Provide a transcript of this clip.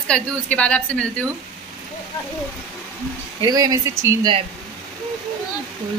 करती हूँ, उसके बाद आपसे मिलती हूँ। ये देखो, ये मेरे से छीन रहा है।